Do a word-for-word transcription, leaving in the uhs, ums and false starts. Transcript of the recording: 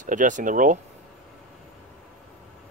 Adjusting the roll.